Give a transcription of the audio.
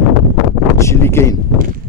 هادشي اللي كاين.